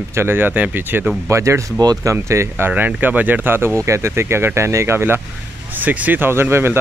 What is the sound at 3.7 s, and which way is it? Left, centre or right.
Speech, right.